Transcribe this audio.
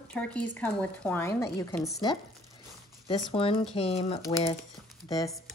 Turkeys come with twine that you can snip. This one came with this.